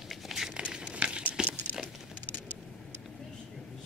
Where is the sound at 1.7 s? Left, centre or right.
Right.